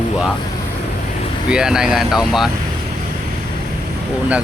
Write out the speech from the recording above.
ပါဗီယက်နမ်နိုင်ငံတောင်ပိုင်းဟိုန